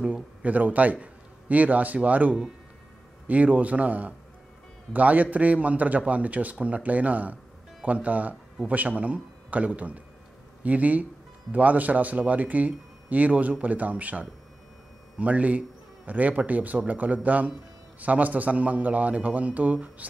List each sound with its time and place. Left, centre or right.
0.0 s speech: right
0.9 s a sound: right
2.0 s speech: right